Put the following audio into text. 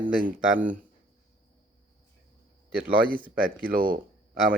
1 ตัน 728 กิโล